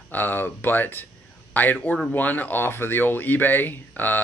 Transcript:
But I had ordered one off of the old eBay.